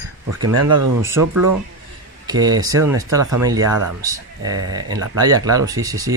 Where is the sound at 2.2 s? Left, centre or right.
Centre.